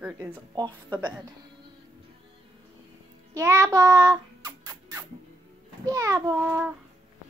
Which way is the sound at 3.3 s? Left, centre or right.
Centre.